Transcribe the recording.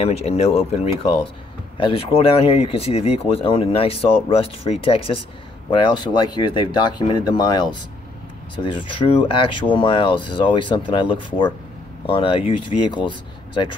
Damage and no open recalls. As we scroll down here, you can see the vehicle was owned in nice salt, rust-free Texas. What I also like here is they've documented the miles. So these are true actual miles. This is always something I look for on used vehicles, because I